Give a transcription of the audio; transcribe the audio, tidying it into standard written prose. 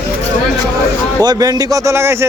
ওই ভেন্ডি কত লাগাইছে?